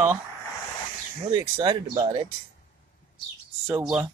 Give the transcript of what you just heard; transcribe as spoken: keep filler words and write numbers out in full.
I'm really excited about it. So, uh,